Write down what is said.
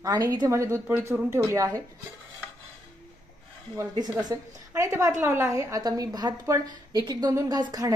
आणि इथे माझी दूधपोळी चुरून ठेवली आहे, तुम्हाला दिसत असेल. आणि इथे भात लावला आहे. आता मी भात पण एक एक दोन दोन घास खाणार.